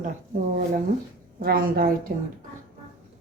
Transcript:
ഇതുപോലെ അങ്ങ് റൗണ്ടായിട്ട് അങ്ങ് എടുക്കാം.